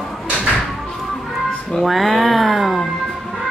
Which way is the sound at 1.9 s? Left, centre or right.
Centre.